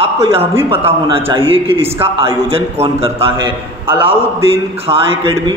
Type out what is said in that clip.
आपको यह भी पता होना चाहिए कि इसका आयोजन कौन करता है। अलाउद्दीन खां एकेडमी।